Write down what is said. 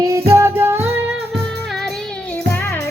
જોજો અમારી.